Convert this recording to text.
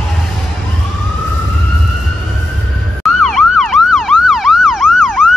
(no speech)